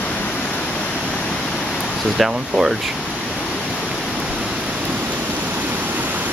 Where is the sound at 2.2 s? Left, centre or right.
Centre.